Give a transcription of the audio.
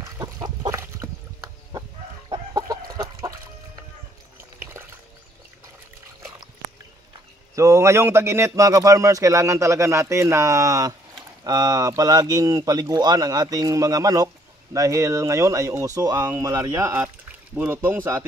So ngayong tag-init mga ka-farmers, kailangan talaga natin na palaging paliguan ang ating mga manok dahil ngayon ay uso ang malaria at bulutong sa ating